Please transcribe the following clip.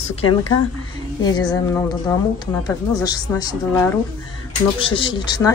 Sukienka jedzie ze mną do domu, to na pewno za 16 dolarów. No prześliczna.